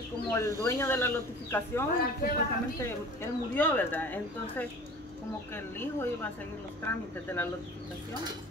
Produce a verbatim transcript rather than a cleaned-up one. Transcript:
Como el dueño de la lotificación, supuestamente él murió, ¿verdad? Entonces, como que el hijo iba a seguir los trámites de la lotificación.